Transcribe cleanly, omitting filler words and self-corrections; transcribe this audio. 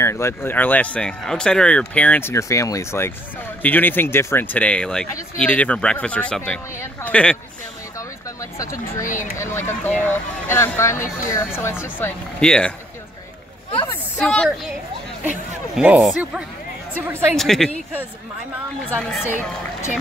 Our last thing. How excited are your parents and your families? Like, did you do anything different today? Like, eat a different breakfast or something? Family and probably family. It's always been like such a dream and like a goal, and I'm finally here. So it's just like, it feels great. It's super, Whoa. It's super, super exciting for me because my mom was on the state championship.